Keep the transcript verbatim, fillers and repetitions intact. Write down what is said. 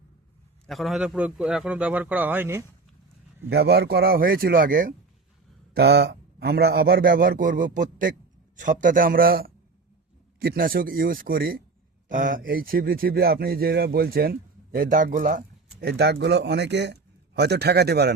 এখন হয়তো প্রয়োগ এখনো ব্যবহার করা হয়নি। ব্যবহার করা হয়েছিল আগে, তা আমরা আবার ব্যবহার করব। প্রত্যেক সপ্তাহে আমরা কীটনাশক ইউজ করি। তা এই ছিবড়ে ছিবড়ে আপনি যেটা বলছেন এই দাগগুলা, এই দাগগুলো অনেকে হয়তো ঠেকাতে পারে।